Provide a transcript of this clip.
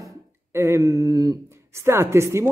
Sta a testimoniare.